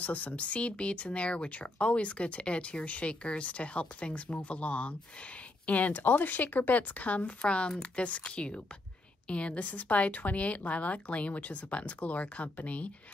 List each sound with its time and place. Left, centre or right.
0.0 s speech: left
7.4 s speech: left
9.3 s speech: left